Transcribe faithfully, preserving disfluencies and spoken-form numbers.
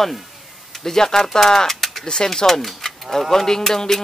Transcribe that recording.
The Jakarta, the same sound. Uh, gong ding dong ding.